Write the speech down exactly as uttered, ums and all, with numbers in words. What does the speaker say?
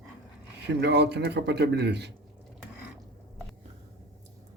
Şimdi altını kapatabiliriz.